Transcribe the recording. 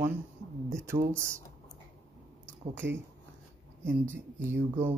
One, the tools, okay, and you go